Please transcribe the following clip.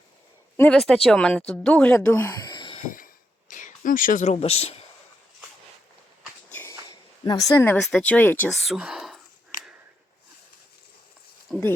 Не вистачає в мене тут догляду. Ну, що зробиш? На все не вистачає часу. Де